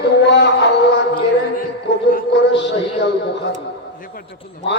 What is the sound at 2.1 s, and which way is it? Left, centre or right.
A man's voice, left.